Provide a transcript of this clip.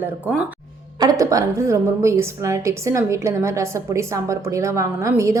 இருக்கும். அடுத்து பாருங்கள், ரொம்ப ரொம்ப யூஸ்ஃபுல்லான டிப்ஸ். நம்ம வீட்டில் இந்த மாதிரி ரசப்பொடி, சாம்பார் பொடியெல்லாம் வாங்கினா மீதம்.